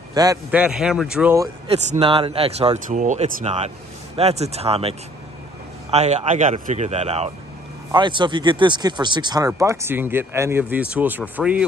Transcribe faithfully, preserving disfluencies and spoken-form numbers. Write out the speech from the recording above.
That, that hammer drill, it's not an X R tool. It's not. That's Atomic. I, I gotta figure that out. All right, so if you get this kit for six hundred bucks, you can get any of these tools for free.